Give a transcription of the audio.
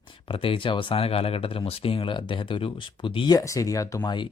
പ്രത്യേകിച്ച് അവസാന കാലഘട്ടത്തിൽ മുസ്ലിങ്ങൾ അദ്ദേഹത്തെ ഒരു പുതിയ ശരീഅത്തുമായി